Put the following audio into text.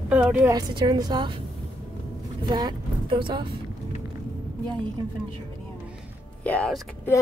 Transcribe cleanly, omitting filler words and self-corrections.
Oh, do I have to turn this off? Is that those off? Yeah, you can finish your video now. Yeah, I was.